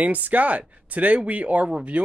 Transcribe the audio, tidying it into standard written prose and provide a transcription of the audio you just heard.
Name's Scott. Today we are reviewing.